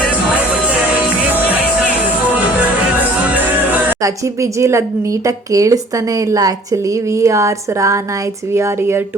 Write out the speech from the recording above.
ಕಚಿ ಬಿಜಿಲ್ ಅದು ನೀಟಾಗಿ ಕೇಳಿಸ್ತಾನೆ ಇಲ್ಲ. Actually, we are Suranites, we are here to.